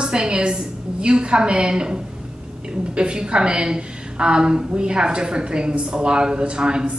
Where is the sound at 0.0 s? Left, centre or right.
Right.